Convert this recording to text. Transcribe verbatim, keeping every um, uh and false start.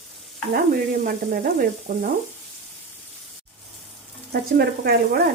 ఇలా మీడియం మంట మీద వేపుకుందాం. పచ్చిమిరపకాయలు కూడా.